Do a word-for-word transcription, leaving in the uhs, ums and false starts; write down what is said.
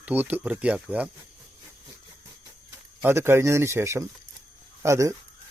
തൂത്ത് വൃത്തിയാക്കുക. അത് കഴിഞ്ഞതിന് ശേഷം അത്.